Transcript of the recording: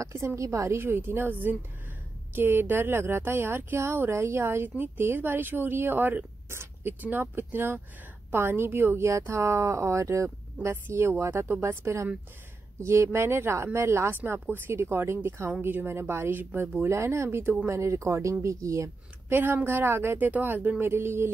किस्म की बारिश हुई थी ना उस दिन के डर लग रहा था यार क्या हो रहा है ये, आज इतनी तेज़ बारिश हो रही है और इतना इतना पानी भी हो गया था और बस ये हुआ था। तो बस फिर हम ये मैं लास्ट में आपको उसकी रिकॉर्डिंग दिखाऊंगी जो मैंने बारिश बोला है ना अभी, तो वो मैंने रिकॉर्डिंग भी की है। फिर हम घर आ गए थे तो हस्बैंड मेरे लिए ये।